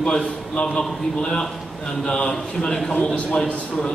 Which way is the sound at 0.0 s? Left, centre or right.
Centre.